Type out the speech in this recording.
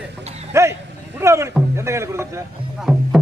டேய், குடுறா மணி. எந்த கையில கொடுக்குறது?